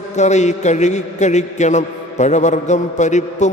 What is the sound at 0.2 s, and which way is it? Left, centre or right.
A man's voice, left.